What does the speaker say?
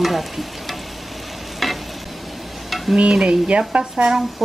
Un ratito. Miren, ya pasaron